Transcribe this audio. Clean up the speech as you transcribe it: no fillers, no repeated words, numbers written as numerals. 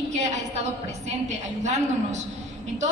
Que ha estado presente ayudándonos en todo.